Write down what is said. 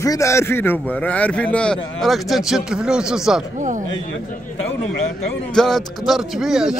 فين عارفين هما؟ راه عارفين راك تتشد الفلوس وصافي. تعاونوا معاه، تعاونوا معاه. ترى تقدر تبيع.